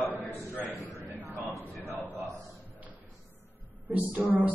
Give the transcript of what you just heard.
Up your strength and come to help us. Restore, O